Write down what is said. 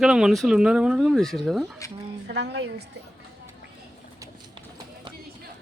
ఇక్కడ మనుషులు ఉన్నారేమో చేశారు కదా. సడన్గా చూస్తే.